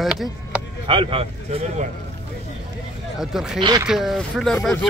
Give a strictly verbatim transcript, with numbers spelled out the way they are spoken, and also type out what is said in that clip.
هادي بحال بحال ثمن واحد. هاد الخيرات في الأربعة.